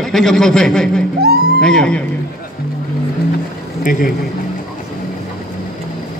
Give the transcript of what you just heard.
Thank you, Kofi. Thank you. Thank you.